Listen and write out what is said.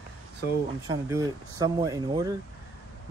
So I'm trying to do it somewhat in order.